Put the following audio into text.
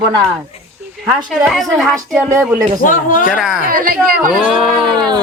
না হাসটিয়া গেছে, হাসটিয়া লয়ে বলে গেছে। কেরা? ও।